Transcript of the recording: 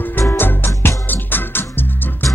(no speech)